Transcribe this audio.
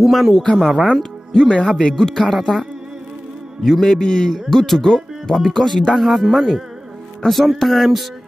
Woman will come around, you may have a good character, you may be good to go, but because you don't have money, and sometimes.